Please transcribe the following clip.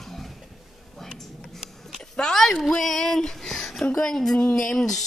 If I win, I'm going to name the